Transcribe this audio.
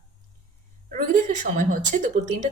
রোগী দেখার সময় হচ্ছে দুপুর 3টা।